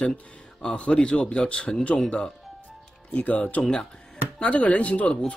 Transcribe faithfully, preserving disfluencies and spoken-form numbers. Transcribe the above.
啊，合体之后比较沉重的一个重量。那这个人形做的不错。